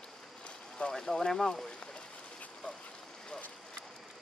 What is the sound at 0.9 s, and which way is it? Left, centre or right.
Speech, centre.